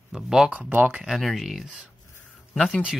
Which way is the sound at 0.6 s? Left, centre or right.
Right.